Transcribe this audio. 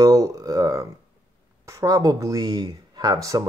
Will probably have some